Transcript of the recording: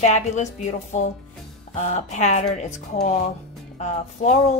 Fabulous, beautiful pattern. It's called Floral.